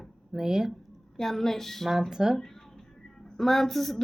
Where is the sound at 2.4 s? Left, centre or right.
Centre.